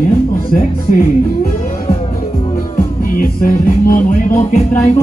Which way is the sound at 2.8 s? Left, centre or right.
Left.